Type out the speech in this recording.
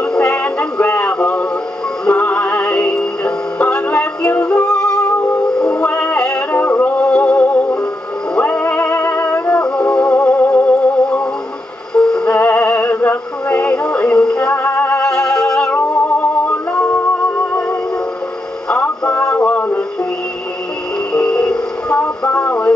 Sand and gravel, mind, unless you know where to roam, where to roam. There's a cradle in Caroline, a bough on a tree, a bough.